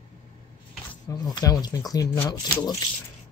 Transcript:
I don't know if that one's been cleaned or not. We'll take a look.